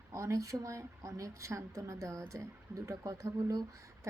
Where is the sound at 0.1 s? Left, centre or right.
Right.